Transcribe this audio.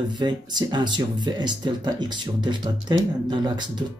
V, c'est 1 sur VS delta X sur delta T. عندنا l'axe de.